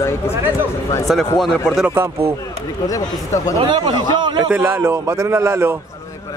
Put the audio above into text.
Sale jugando el portero Campo. Recordemos que se está jugando. Este es Lalo, va a tener a Lalo.